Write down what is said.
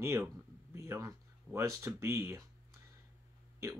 Niobium was to be. It